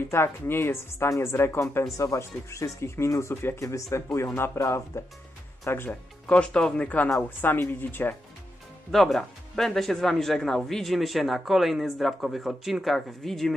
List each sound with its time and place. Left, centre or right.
0.1 s speech: left
5.9 s speech: centre
8.9 s speech: centre